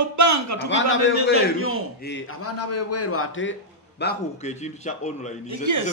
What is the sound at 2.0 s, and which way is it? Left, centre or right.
A man's voice, left.